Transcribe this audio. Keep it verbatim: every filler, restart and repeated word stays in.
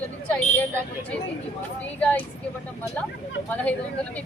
నుంచి ఐదు వేలు దాకా వచ్చేది. ఇప్పుడు ఫ్రీగా ఇసుక ఇవ్వటం వల్ల పదహైదు వందలు. మీకు.